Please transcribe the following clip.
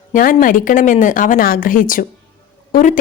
ഞാൻ മരിക്കണമെന്ന് അവൻ ആഗ്രഹിച്ചു. ഒരു.